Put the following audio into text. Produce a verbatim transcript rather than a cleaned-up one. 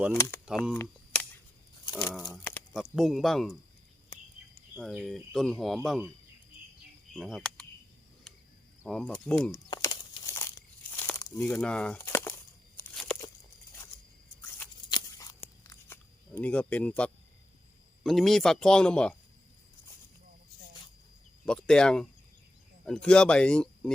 วนทำ อ่าผักบุ้งบ้าง ไอ้ต้นหอมบ้าง นะครับ หอมผักบุ้ง นี่ก็นา อันนี้ก็เป็นฝัก มันจะมีฝักทองนะบ่ บักแตง อันเครือใบ